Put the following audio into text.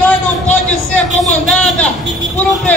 Não pode ser comandada por um